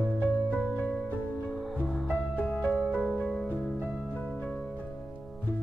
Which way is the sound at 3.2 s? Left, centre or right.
Centre.